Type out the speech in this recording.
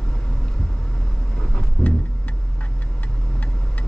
(no speech)